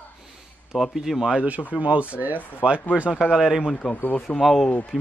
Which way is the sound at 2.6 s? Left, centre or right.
Centre.